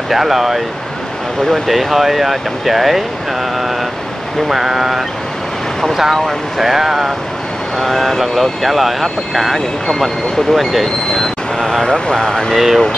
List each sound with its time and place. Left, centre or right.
0.1 s speech: centre
1.7 s speech: centre
4.5 s speech: centre
6.1 s speech: centre
7.8 s speech: centre
11.8 s speech: left
12.5 s speech: centre